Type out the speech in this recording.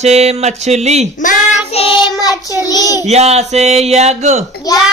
से मछली। मा से मछली। या से यज्ञ। या।